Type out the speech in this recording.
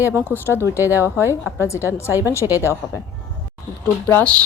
এবং খুচরা দুইটাই দেওয়া হয়, আপনারা যেটা চাইবেন সেটাই দেওয়া হবে। টুথব্রাশ।